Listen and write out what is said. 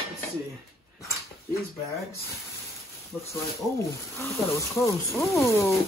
Let's see. These bags looks like, oh, I thought it was closed. Ooh.